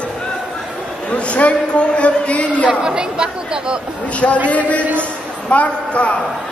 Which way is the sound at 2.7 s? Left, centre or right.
Right.